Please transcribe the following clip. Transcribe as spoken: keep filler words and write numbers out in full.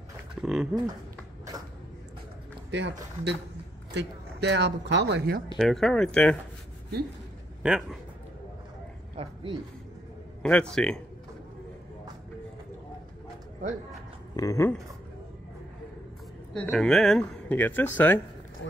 Mm-hmm. They have they, they, they have a car right here. There's a car right there. Hmm? Yep. I see. Let's see. Right. Mm-hmm. And then you get this side.